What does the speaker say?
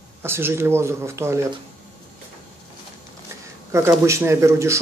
Освежитель воздуха в туалет. Как обычно, я беру дешевый.